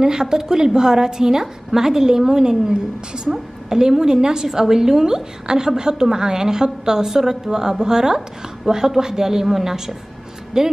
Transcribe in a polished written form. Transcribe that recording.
أنا حطيت كل البهارات هنا ما عدا الليمون، شو اسمه، الليمون الناشف أو اللومي، أنا أحب احطه معاه، يعني أحط سرة بهارات واحط واحدة ليمون ناشف، لأنه.